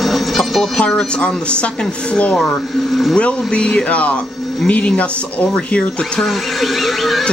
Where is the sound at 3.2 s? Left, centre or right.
Left.